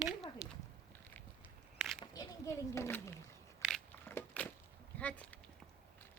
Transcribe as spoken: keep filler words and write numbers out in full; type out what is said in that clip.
Gelin bakayım. Gelin gelin gelin gelin. Hadi.